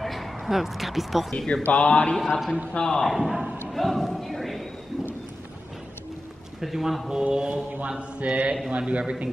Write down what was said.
That was Gabby's fault. Keep your body up and tall. Because you want to hold, you want to sit, you want to do everything.